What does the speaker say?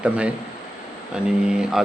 आहे आणि आज.